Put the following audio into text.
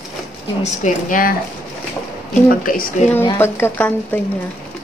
Yung square niya. Yung pagka-square Yung niya. Pagkakanto niya.